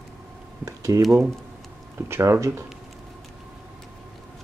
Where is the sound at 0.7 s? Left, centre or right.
Right.